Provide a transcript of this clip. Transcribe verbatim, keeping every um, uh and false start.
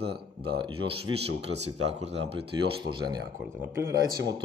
Da još više ukrasite akorde, napravite još složenije akorde. Na primjer, radit ćemo to.